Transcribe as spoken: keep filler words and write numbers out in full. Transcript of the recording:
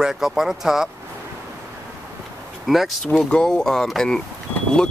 Rack up on the top. Next, we'll go um, and look.